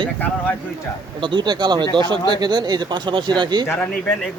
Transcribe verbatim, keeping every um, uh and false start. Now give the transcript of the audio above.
Colour হয় দুইটা। এটা দুইটা কালার হয়। দর্শক দেখে দেন, এই যে পাশাপাশি রাখি। যারা নেবেন।